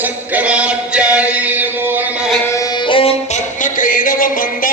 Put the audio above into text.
సత్కరాధ్యాయ నమో నమః. ఓం పద్మకైరవ మంద.